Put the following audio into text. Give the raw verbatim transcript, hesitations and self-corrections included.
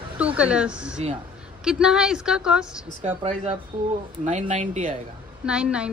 Two colours. जी हाँ। कितना है इसका कॉस्ट? इसका प्राइस आपको नाइन नाइन्टी आएगा। Nine nine.